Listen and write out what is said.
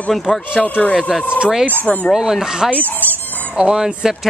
Baldwin Park Shelter is a stray from Rowland Heights on September.